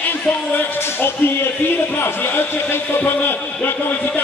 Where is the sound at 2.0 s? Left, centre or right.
Left.